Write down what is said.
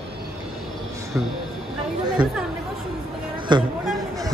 भाई जो मेरे सामने वो शूज वगैरह पड़े, वो डालने मेरे।